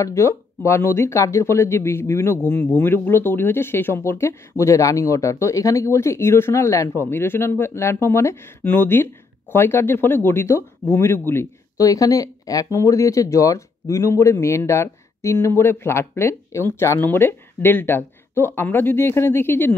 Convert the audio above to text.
কার্য বা নদীর কার্যের ফলে যে বিভিন্ন ভূমিরূপগুলো তৈরি হয়েছে সেই সম্পর্কে বোঝায় রানিং ওয়াটার। তো এখানে কি বলছে? Erosional landform. Erosional landform মানে নদীর ক্ষয়কার্যের ফলে গঠিত ভূমিরূপগুলি। তো এখানে 1 নম্বরে দিয়েছে জর্জ, 2 নম্বরে মেন্ডার, 3 নম্বরে ফ্লাড প্লেন এবং 4 নম্বরে ডেল্টা। তো আমরা যদি এখানে দেখি যে